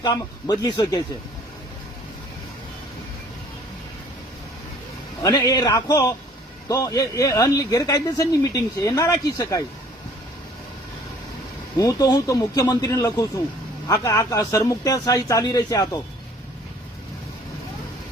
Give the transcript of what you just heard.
કામ બદલી શકે છે. અને એ રાખો તો એ ગેરકાયદેસરની મિટિંગ છે, એ ના રાખી શકાય. હું તો મુખ્યમંત્રીને લખું છું. આ સરમુખત્યારશાહી ચાલી રહી છે આ તો.